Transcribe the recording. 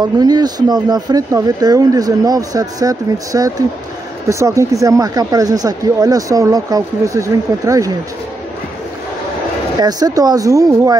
Logo no início, 9 na frente, 91, 19, 77, 27. Pessoal, quem quiser marcar presença aqui, olha só o local que vocês vão encontrar, gente. É Setor Azul, Rua.